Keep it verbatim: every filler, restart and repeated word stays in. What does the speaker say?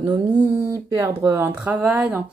Autonomie, perdre un travail.